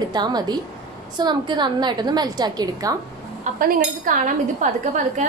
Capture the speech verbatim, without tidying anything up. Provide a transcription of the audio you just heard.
എടുത്താൽ മതി. സോ നമുക്ക് നന്നായിട്ടൊന്ന് മെൽറ്റാക്കി എടുക്കാം. അപ്പം നിങ്ങളിത് കാണാം, ഇത് പതുക്കെ പതുക്കെ.